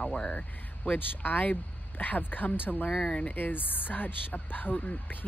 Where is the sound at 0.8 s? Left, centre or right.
Left.